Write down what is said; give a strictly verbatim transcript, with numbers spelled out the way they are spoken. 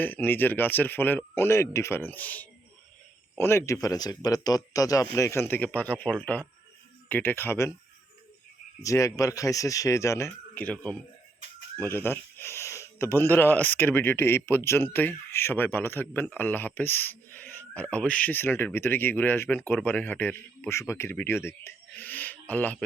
নিজের গাছের ফলের অনেক ডিফারেন্স, অনেক ডিফারেন্স। একবারে তরতাজা আপনি এখান থেকে পাকা ফলটা কেটে খাবেন, যে একবার খাইছে সে জানে কীরকম মজাদার। তো বন্ধুরা, আজকের ভিডিওটি এই পর্যন্তই। সবাই ভালো থাকবেন, আল্লাহ হাফেজ। আর অবশ্যই চ্যানেলটির ভিতরে গিয়ে ঘুরে আসবেন কোরবানির হাটের পশু পাখির ভিডিও দেখতে। আল্লাহ হাফেজ।